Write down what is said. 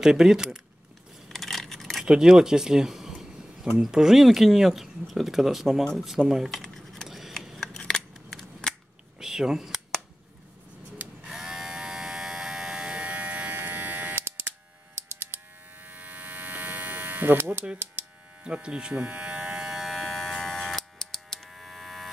Этой бритвы. Что делать, если там пружинки нет? Это когда сломается. Все. Работает отлично.